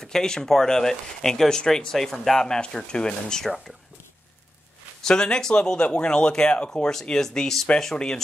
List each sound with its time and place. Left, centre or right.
0.0 s speech: centre
3.4 s speech: centre
5.0 s speech: centre
6.9 s speech: centre